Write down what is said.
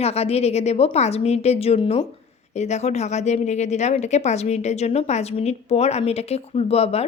ঢাকা দিয়ে রেখে দেবো 5 মিনিটের জন্য। এই দেখো, ঢাকা দিয়ে আমি রেখে দিলাম এটাকে 5 মিনিটের জন্য। 5 মিনিট পর আমি এটাকে খুলবো আবার।